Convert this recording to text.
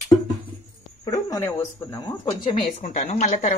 ఇప్పుడు నూనె పోసుకుందాము. కొంచెం వేసుకుంటాను, మళ్ళీ తర్వాత.